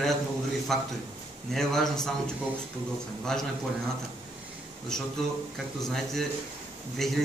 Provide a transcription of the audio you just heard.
Много други фактори. Не е важно само, че колко си подготвен, важно е планината. Защото, както знаете,